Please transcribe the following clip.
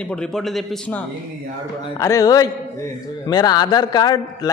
ఇప్పుడు రిపోర్ట్లు తెప్పించిన. అరే ఓయ్, మేరా ఆధార్ కార్డ్.